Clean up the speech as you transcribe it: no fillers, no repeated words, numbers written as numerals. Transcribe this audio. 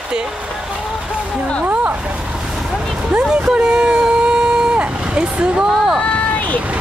やば。何これ。え、すごい。